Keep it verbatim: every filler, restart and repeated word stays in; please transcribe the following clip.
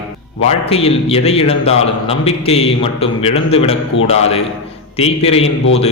வாழ்க்கையில் எதை இழந்தாலும் நம்பிக்கையை மட்டும் இழந்துவிடக்கூடாது. தேய்பிறையின் போது.